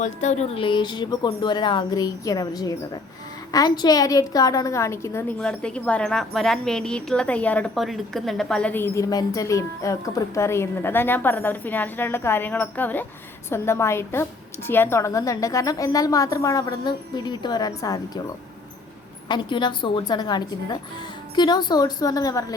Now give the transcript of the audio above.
പോലത്തെ ഒരു റിലേഷൻഷിപ്പ് കൊണ്ടുവരാൻ ആഗ്രഹിക്കുകയാണ് അവർ ചെയ്യുന്നത്. ആൻഡ് ചാരിയറ്റ് കാർഡാണ് കാണിക്കുന്നത്. നിങ്ങളുടെ അടുത്തേക്ക് വരാൻ വേണ്ടിയിട്ടുള്ള തയ്യാറെടുപ്പ് അവർ എടുക്കുന്നുണ്ട്. പല രീതിയിൽ മെന്റലിയും ഒക്കെ പ്രിപ്പയർ ചെയ്യുന്നുണ്ട്. അതാണ് ഞാൻ പറഞ്ഞത്, അവർ ഫിനാൻഷ്യലായിട്ടുള്ള കാര്യങ്ങളൊക്കെ അവർ സ്വന്തമായിട്ട് ചെയ്യാൻ തുടങ്ങുന്നുണ്ട്. കാരണം എന്നാൽ മാത്രമാണ് അവിടെ നിന്ന് പിടിവിട്ട് വരാൻ സാധിക്കുള്ളൂ. And queen of swords ആണ് കാണിക്കുന്നത്. Queen of swords പറഞ്ഞാൽ ഞാൻ പറഞ്ഞില്ലേ.